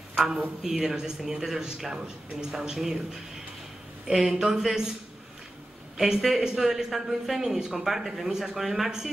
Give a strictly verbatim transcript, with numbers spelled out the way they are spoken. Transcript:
Amo y de los descendientes de los esclavos en Estados Unidos. Entonces, este, esto del Standpoint Feminist comparte premisas con el marxismo.